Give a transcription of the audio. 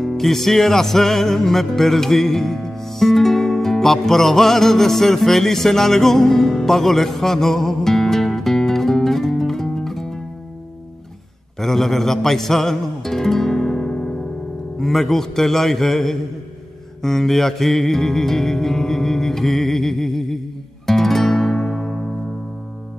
Quisiera hacerme perdiz pa' probar de ser feliz en algún pago lejano. Pero la verdad, paisano, me gusta el aire de aquí.